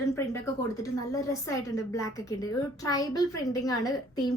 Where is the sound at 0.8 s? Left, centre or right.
Centre.